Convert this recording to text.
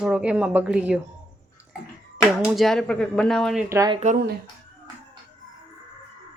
થોડોક એમાં બગડી ગયો કે હું જ્યારે પણ કંઈક બનાવવાની ટ્રાય કરું ને.